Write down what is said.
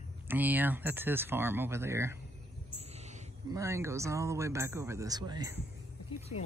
Yeah, that's his farm over there. Mine goes all the way back over this way. I keep seeing